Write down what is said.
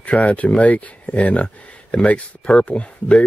trying to make, and it makes the purple